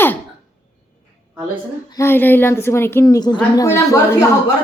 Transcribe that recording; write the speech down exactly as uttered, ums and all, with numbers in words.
ভালো হয়েছে না? লা ইলাহা ইল্লা আনতা সুবহানাকা ইন্নী কুনতু মিনাজ কইলাম ঘরে থুয়া হও, ঘরে।